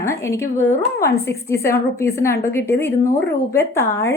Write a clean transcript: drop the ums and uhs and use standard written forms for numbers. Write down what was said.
എനിക്ക് വെറും 167 റുപ്പീസിനാണ് കിട്ടിയത്. 200 രൂപ താഴെ.